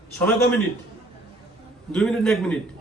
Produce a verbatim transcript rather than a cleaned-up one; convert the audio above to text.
সময় ক মিনিট? দুই মিনিট না এক মিনিট?